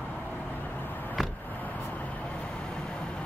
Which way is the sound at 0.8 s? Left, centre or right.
Left.